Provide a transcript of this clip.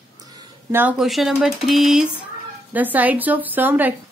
Now question number 3 is the sides of some